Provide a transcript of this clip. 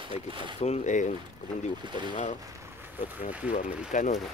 Like a cartoon, como un dibujito animado. Otro nativo americano.